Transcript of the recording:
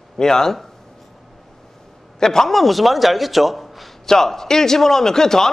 미안. 방법 무슨 말인지 알겠죠? 자, 1 집어넣으면 그냥 더하는.